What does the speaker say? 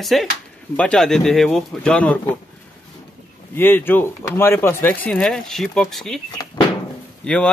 से बचा देते हैं वो जानवर को। ये जो हमारे पास वैक्सीन है शीपॉक्स की, ये।